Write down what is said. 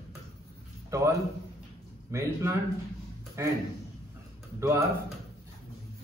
Tall male plant and dwarf.